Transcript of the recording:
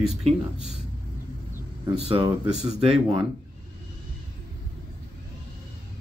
These peanuts. And so this is day one.